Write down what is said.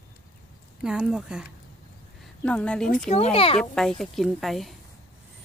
งามบ่ค่ะ น้องนารินกินใหญ่เก็บไปก็กินไป